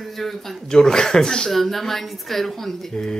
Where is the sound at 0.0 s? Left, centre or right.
Centre.